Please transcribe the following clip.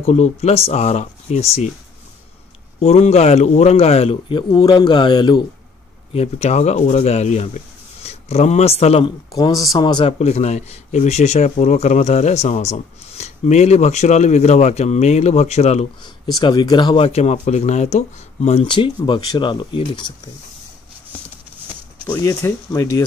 कुलु प्लस आरा, ये सी। उरुंगायलु, ऊरंगायलु, ये ऊरंगायलु, यहाँ पे क्या होगा? ऊरगायलु। यहाँ पे रम्यस्थलम कौन सा समास है आपको लिखना है, ये विशेष है, पूर्व कर्मधारय समासम। मेलु भक्षुरालु विग्रह वाक्यम, मेलु भक्षुरालु इसका विग्रह वाक्यम आपको लिखना है तो मंची भक्षुरालु ये लिख सकते हैं। तो ये थे my dear.